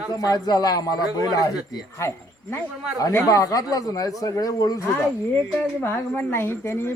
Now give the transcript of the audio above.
माहित झाला आम्हाला बैल आहे ती. हाय नाही. आणि भागातलाच नाही, सगळे वळू हा सुद्धा. एकच भाग म्हण नाही त्यांनी.